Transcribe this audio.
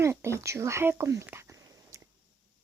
매주 할 겁니다.